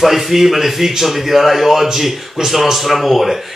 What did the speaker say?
Fai film, le fiction, mi dirai oggi questo nostro amore.